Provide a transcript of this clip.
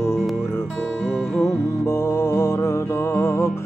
Хөөрхэн бордог.